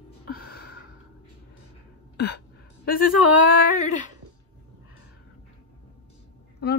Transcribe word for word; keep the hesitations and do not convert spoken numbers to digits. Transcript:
This is hard. I don't